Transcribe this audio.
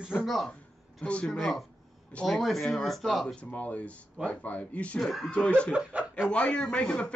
Turned off. Totally turned off. All my Fan art of the tamales. What? 5. You should. You totally should. And while you're making the